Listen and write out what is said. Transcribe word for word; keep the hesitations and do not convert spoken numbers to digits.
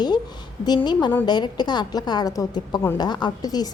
దీన్ని మనం డైరెక్ట్గా అట్ల కాడతో తిప్పకుండా అట్టు తీసి.